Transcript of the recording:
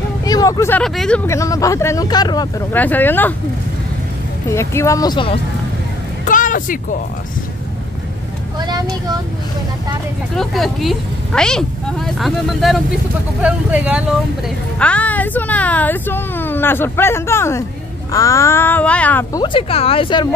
Y voy a cruzar rapidito porque no me pasa trayendo un carro, pero gracias a Dios no. Y aquí vamos con los chicos. Hola amigos, muy buenas tardes. Creo que aquí. ¿Ahí? Ajá, es que me mandaron piso para comprar un regalo, hombre. Ah, es una sorpresa entonces. Ah, vaya, puchica, ha de ser.